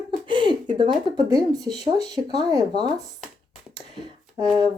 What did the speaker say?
І давайте подивимося, що ж чекає вас.